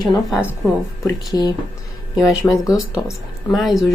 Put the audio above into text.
Eu não faço com ovo, porque eu acho mais gostosa. Mas hoje